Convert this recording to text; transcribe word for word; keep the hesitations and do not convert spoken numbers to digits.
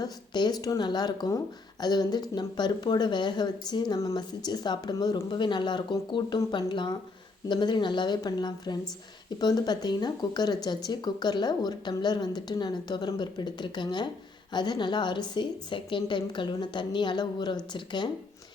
டேஸ்ட்டும் நல்லாயிருக்கும். அது வந்து நம்ம பருப்போடு வேக வச்சு நம்ம மசிச்சு சாப்பிடும்போது ரொம்பவே நல்லாயிருக்கும். கூட்டும் பண்ணலாம், இந்த மாதிரி நல்லாவே பண்ணலாம் ஃப்ரெண்ட்ஸ். இப்போ வந்து பார்த்திங்கன்னா குக்கர் வச்சாச்சு. குக்கரில் ஒரு டம்ளர் வந்துட்டு நான் துவரம் பருப்பு எடுத்திருக்கேங்க. அதை நல்லா அரிசி செகண்ட் டைம் கழுவுன தண்ணியால் ஊற வச்சுருக்கேன்.